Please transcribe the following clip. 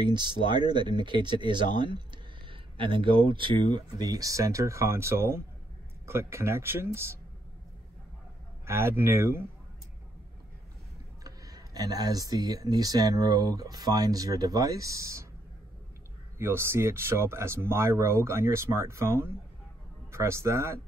Green slider that indicates it is on, and then go to the center console, click connections, add new, and as the Nissan Rogue finds your device, you'll see it show up as MyRogue on your smartphone. Press that.